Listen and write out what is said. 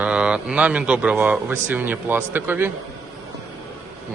На міндобрива висівні пластикові.